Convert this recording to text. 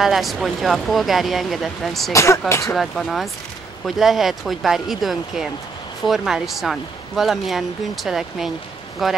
Álláspontja a polgári engedetlenséggel kapcsolatban az, hogy lehet, hogy bár időnként formálisan valamilyen bűncselekmény.